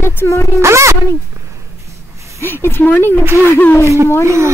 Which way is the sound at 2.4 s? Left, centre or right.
Left.